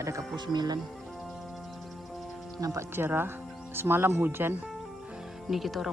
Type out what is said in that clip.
Dekat pukul 9. Nampak cerah. Semalam hujan. Ni kita orang.